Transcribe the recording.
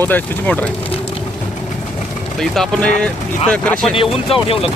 14 HPची motor आहे. तर इथं आपण इथं आपण हे उंचावर ठेवलं.